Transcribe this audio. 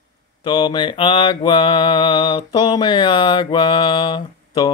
Tome agua, tome agua.